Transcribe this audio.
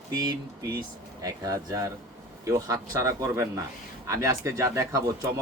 3 piece 1000। কেউ হাতছাড়া করবেন না। আমি আজকে যা দেখাবো চমক।